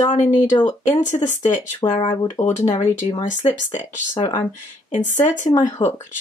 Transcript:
Darning needle into the stitch where I would ordinarily do my slip stitch. So I'm inserting my hook